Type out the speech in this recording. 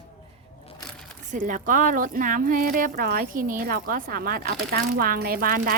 เสร็จแล้วก็รดน้ำให้เรียบร้อยทีนี้เราก็สามารถเอาไปตั้งวางในบ้านได้